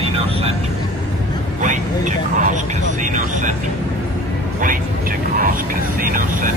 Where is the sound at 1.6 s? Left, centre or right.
Right.